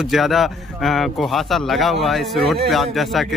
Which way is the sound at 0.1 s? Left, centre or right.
Centre.